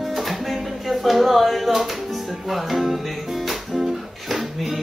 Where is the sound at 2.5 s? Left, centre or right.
Centre.